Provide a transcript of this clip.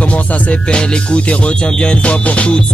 Comment ça s'appelle? Écoute et retiens bien une fois pour toutes.